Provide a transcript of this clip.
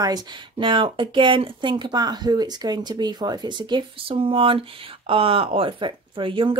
Now, again, think about who it's going to be for. If it's a gift for someone, or if it's for a younger